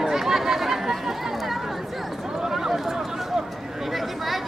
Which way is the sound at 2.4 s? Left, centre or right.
Centre.